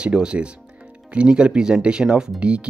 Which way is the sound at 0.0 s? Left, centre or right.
Centre.